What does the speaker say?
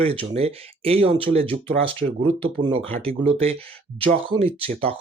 প্রয়োজনে এই অঞ্চলে যুক্তরাষ্ট্রের গুরুত্বপূর্ণ ঘাঁটিগুলোতে যখন ইচ্ছে তখন।